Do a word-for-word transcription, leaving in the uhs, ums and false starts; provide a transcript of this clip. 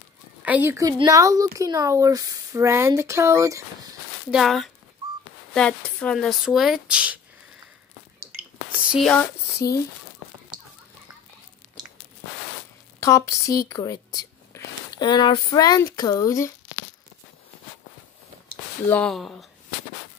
And you could now look in our friend code that that from the Switch. See, uh, see, top secret, and our friend code, law.